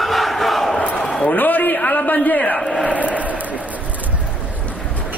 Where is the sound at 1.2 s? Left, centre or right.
Left.